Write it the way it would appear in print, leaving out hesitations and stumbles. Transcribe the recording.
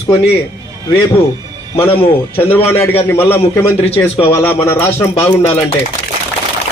రేపు మనము చంద్రబాబు నాయుడు గారిని మళ్ళా ముఖ్యమంత్రి చేసుకోవాలా, మన రాష్ట్రం బాగుండాలంటే.